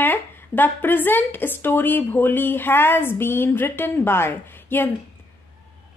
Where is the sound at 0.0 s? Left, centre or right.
Left.